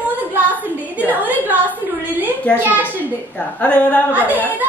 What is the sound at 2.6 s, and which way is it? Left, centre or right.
Speech, right.